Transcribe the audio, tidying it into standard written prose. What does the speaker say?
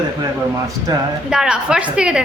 দেখো একবার মাছটা। দাঁড়া, ফার্স্ট থেকে।